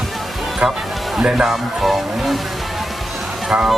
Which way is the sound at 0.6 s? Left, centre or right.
Centre.